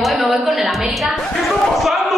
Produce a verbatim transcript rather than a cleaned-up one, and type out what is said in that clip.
Voy, me voy con el América. ¿Qué está pasando?